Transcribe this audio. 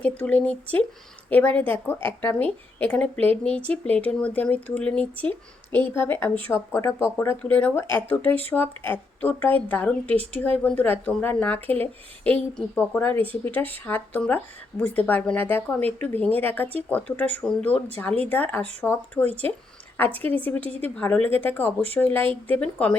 তুলে নিচ্ছি। এবারে দেখো একটা আমি এখানে প্লেট নিয়েছি, প্লেটের মধ্যে আমি তুলে নিচ্ছি। এইভাবে আমি সব কটা পকোড়া তুলে নেবো। এতটাই সফট, এতটাই দারুণ টেস্টি হয় বন্ধুরা, তোমরা না খেলে এই পকোড়া রেসিপিটার স্বাদ তোমরা বুঝতে পারবে না। দেখো আমি একটু ভেঙে দেখাচ্ছি কতটা সুন্দর জালিদার আর সফট হয়েছে। আজকের রেসিপিটি যদি ভালো লেগে থাকে অবশ্যই লাইক দেবেন, কমেন্ট।